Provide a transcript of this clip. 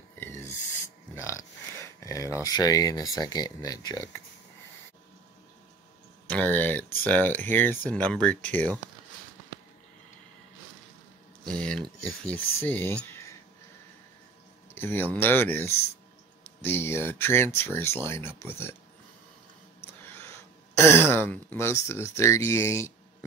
is not. And I'll show you in a second in that jug. Alright, so here's the number 2. And if you see, if you'll notice, the transfers line up with it. Most of the 38